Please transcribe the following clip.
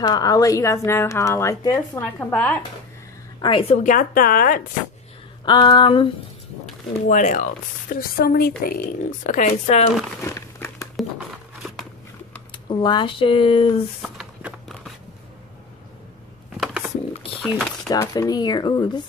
I'll let you guys know how I like this when I come back. All right, so we got that. What else? There's so many things. Okay, so lashes, some cute stuff in here. Ooh, this